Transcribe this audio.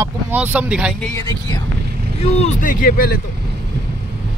आपको मौसम दिखाएंगे। ये देखिए, व्यूज देखिए पहले तो।